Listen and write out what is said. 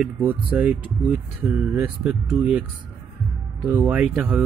Both side with respect to x, তো ওয়াইটা হবে।